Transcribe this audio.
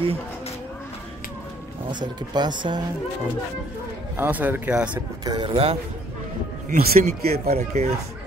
Vamos a ver qué pasa. Vamos a ver qué hace, porque de verdad no sé ni qué, para qué es.